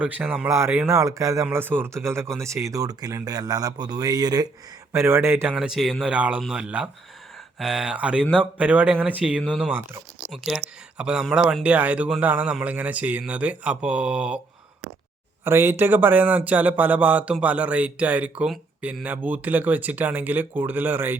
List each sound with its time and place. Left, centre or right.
0.0 s speech: centre
15.4 s speech: centre